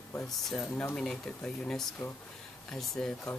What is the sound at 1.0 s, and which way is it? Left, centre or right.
Speech, centre.